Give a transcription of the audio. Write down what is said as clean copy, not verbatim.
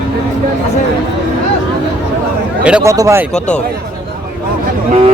এটা কত ভাই, কত?